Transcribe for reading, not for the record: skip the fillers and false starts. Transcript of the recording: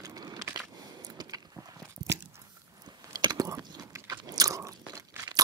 (no speech)